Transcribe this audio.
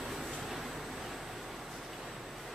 (no speech)